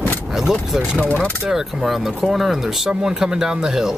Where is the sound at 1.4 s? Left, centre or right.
Centre.